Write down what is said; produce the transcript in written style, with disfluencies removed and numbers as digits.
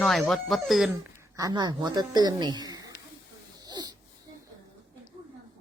น้อยบ่ตื่น หาน้อยหัวแต่ตื่นนี่